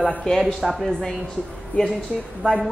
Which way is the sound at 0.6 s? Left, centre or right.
Centre.